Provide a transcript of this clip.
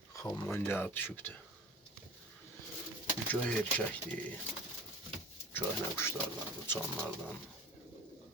Xamdan gəlib düşübdür. Bu göy erkəkdir. Köhnə quşlardan, uçanlardan.